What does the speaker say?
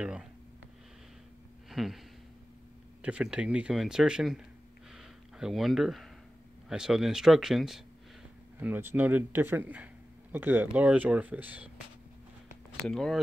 Different technique of insertion. I wonder. I saw the instructions, and what's noted different. Look at that large orifice. It's a large.